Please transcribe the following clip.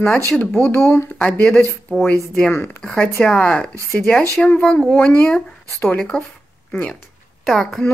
Значит, буду обедать в поезде. Хотя в сидячем вагоне столиков нет. Так, ну.